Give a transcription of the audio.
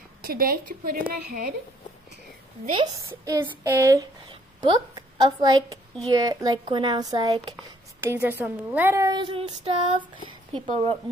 Today to put in my head. This is a book of like when I was like, these are some letters and stuff. People wrote.